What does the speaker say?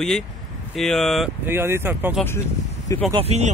Voyez? Et regardez, c'est pas encore fini.